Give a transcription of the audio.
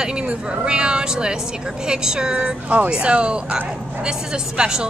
Let me move her around. She let us take her picture. Oh, yeah. So this is a special